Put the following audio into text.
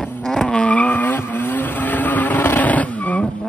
(no speech)